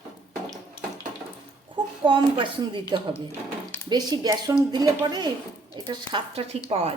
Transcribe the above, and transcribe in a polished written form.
খুব কম বেসন দিতে হবে, বেশি বেসন দিলে পরে এটা স্বাদটা ঠিক পাওয়া।